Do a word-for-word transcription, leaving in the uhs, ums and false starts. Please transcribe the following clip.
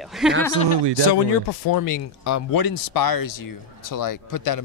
Absolutely. So when you're performing, um, what inspires you to like put that